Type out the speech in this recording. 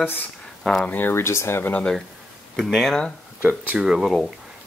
Here we just have another banana hooked up to a little